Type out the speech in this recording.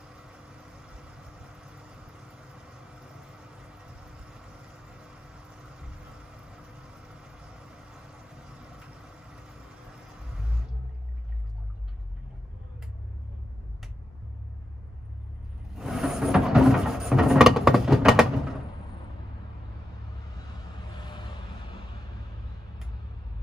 (no speech)